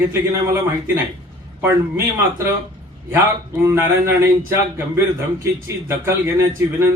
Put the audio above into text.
घेतली की नाही मला माहिती नाही, पण मी मात्र ह्या नारायण राणेंच्या गंभीर धमकीची दखल घेण्याची विनंती.